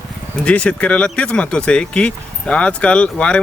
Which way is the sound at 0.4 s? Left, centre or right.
Left.